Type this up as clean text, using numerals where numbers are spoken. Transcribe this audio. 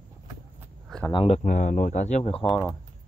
Khả năng được nồi cá diếc về kho rồi.